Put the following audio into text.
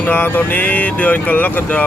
นาตอนนี้เดือนกรกฎา